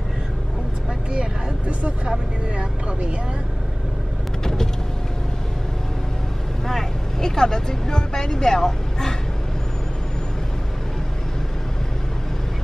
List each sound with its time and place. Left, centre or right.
1.7 s speech: right
2.0 s speech: right
4.4 s vehicle: centre
6.7 s speech: centre